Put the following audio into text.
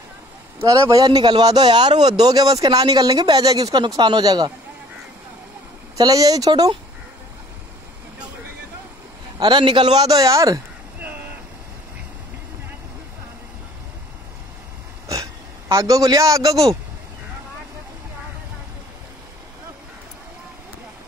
अरे भैया निकलवा दो यार, वो दो के बस के ना निकलने के बह जाएगी, उसका नुकसान हो जाएगा। चले यही छोटू, अरे निकलवा दो यार। आगे को लिया, आगे को।